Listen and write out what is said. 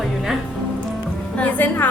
อยู่นะ มีเส้นทาง